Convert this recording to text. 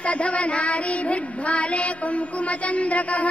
सधवनारीभिर्भाले कुङ्कुमचन्द्रकः।